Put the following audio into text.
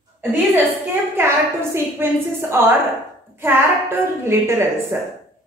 These escape character sequences are character literals.